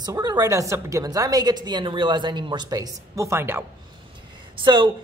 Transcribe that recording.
So we're going to write out separate givens. I may get to the end and realize I need more space. We'll find out. So